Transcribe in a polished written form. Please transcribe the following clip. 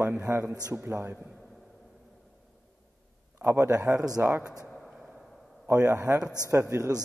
Beim Herrn zu bleiben. Aber der Herr sagt: Euer Herz verwirre.